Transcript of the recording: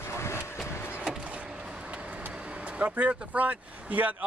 Up here at the front, you got